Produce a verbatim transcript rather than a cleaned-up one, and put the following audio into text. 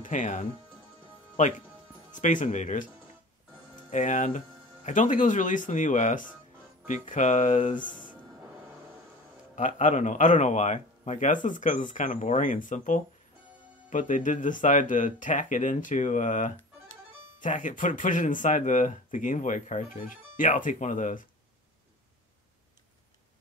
Japan, like Space Invaders, and I don't think it was released in the U S because I, I don't know. I don't know why. My guess is 'cause it's kinda boring and simple, but they did decide to tack it into, uh, tack it, put it, push it inside the, the Game Boy cartridge. Yeah, I'll take one of those.